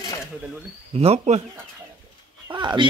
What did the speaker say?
No, pues. Ah,